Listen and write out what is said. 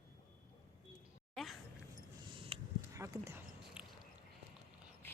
ಹಾಕಿದ್ದೆ.